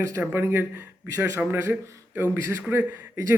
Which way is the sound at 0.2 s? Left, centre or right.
Right.